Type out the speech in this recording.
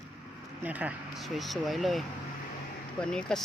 เนี่ยค่ะ สวยๆเลย วันนี้ก็